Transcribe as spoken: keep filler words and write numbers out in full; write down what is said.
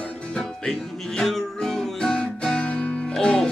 Will be your ruin. Oh.